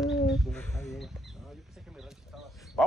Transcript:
No, está bien. No, yo pensé que mi rancho estaba.